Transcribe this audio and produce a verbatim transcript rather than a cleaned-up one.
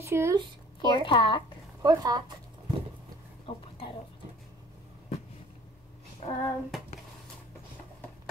Shoes. Four pack. Four pack. I'll put that over there. Um.